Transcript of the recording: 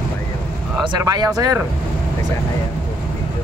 Sir Bayaw, sir.